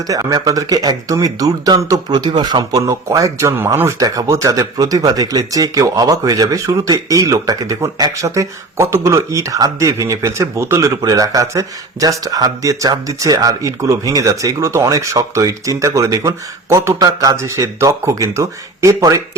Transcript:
আমি আপনাদেরকে একদমই দুর্দান্ত প্রতিভা সম্পন্ন কয়েকজন মানুষ দেখাবো, যাদের প্রতিভা দেখলে যে কেউ অবাক হয়ে যাবে। শুরুতে এই লোকটাকে দেখুন, একসাথে কতগুলো ইট হাত দিয়ে ভেঙে ফেলছে, বোতলের উপরে রাখা আছে, জাস্ট হাত দিয়ে চাপ দিচ্ছে আর ইটগুলো ভেঙে যাচ্ছে। এগুলো তো অনেক শক্ত ইট, চিন্তা করে দেখুন কতটা কাজে সে দক্ষ। কিন্তু এরপরে।